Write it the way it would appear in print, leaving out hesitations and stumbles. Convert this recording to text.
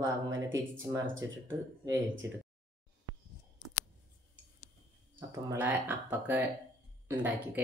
ഭാഗം ഇങ്ങനെ തിരിച്ച് മറിച്ചിട്ടിട്ട് വേവിച്ചെടുക്കും. അപ്പം നമ്മളെ അപ്പൊക്കെ ഉണ്ടാക്കി.